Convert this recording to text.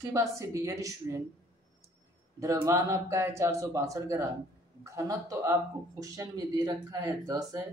के बाद से डियर स्टूडेंट, द्रव्यमान आपका है 462 ग्राम, घनत्व तो आपको क्वेश्चन में दे रखा है 10 है।